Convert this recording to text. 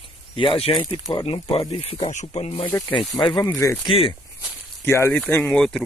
E a gente não pode ficar chupando manga quente. Mas vamos ver aqui, que ali tem um outro.